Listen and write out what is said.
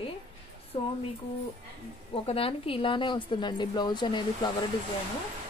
So మీకు ఒకదానికి ఇలానే వస్తుందండి బ్లౌజ్ అనేది, ఫ్లవర్ డిజైన్.